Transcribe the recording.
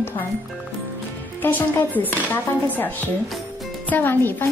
团，盖上盖子醒发半个小时。在碗里放。